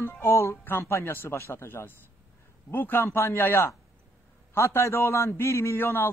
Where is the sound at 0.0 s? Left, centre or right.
Left.